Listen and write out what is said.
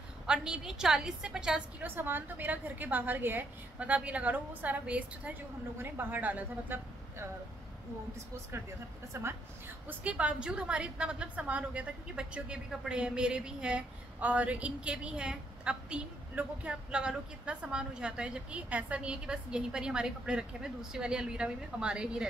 और नहीं भी 40 से 50 किलो सामान तो मेरा घर के बाहर गया है। मतलब ये लगा लो वो सारा वेस्ट था जो हम लोगों ने बाहर डाला था, मतलब वो डिस्पोज कर दिया था पूरा सामान। उसके बावजूद हमारे इतना मतलब सामान हो गया था, क्योंकि बच्चों के भी कपड़े हैं, मेरे भी हैं और इनके भी हैं। अब 3 लोगों के आप लगा लो कि इतना सामान हो जाता है, जबकि ऐसा नहीं है कि बस यहीं पर ही हमारे कपड़े रखे हुए, दूसरी वाली अलमीरा में भी हमारे ही रहते।